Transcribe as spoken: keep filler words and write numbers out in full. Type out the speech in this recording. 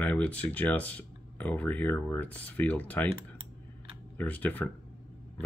I would suggest over here where it's field type, there's different